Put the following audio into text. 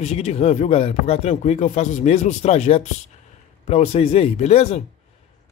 GB de RAM, viu, galera? Pra ficar tranquilo que eu faço os mesmos trajetos pra vocês aí, beleza?